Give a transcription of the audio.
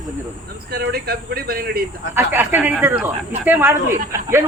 ಬಂದಿರೋದು. ನಮಸ್ಕಾರ ನೋಡಿ, ಕಾಪಿ ಕೊಡಿ, ಬನ್ನಿ ನಡಿ ಅಂತ. ಅಷ್ಟೇ ಅಷ್ಟೇ ನಡೀತಾ ಇರೋದು. ಇಷ್ಟೇ ಮಾಡಿದ್ವಿ. ಏನು.